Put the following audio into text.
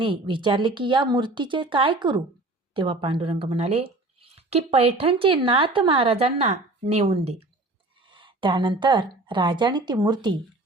विचारले की या मूर्तीचे काय करू? तेव्हा पांडुरंग म्हणाले की पैठणचे नाथ महाराजांना नेऊन दे. त्यानंतर राजाने ती मूर्ती.